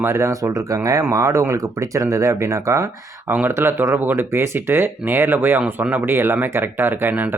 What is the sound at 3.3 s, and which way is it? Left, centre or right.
Speech, right.